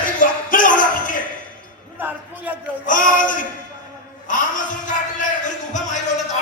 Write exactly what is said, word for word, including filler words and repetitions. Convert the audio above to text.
ഇങ്ങട് വാടാ കുട്ടിയെ. ആ, അത് ആമസോൺ കാട്ടിലെ ഒരു ഗുഹമായി.